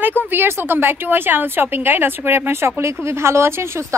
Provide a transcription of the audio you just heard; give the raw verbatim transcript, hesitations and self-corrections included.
আসসালামাইকুম viewers, welcome back to my channel Shopping Guide. আশা করি আপনারা সকলেই খুবই ভালো আছেন, সুস্থ।